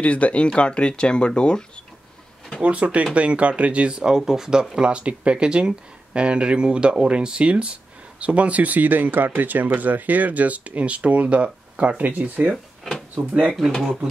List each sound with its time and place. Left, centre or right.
0.0 s speech: left
2.6 s speech: right
12.0 s speech: right
13.6 s speech: centre